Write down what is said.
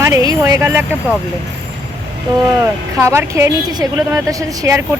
আর এই হয়ে গেল একটা প্রবলেম। তো খাবার খেয়ে নিচ্ছি, সেগুলো তোমাদের সাথে শেয়ার করতে।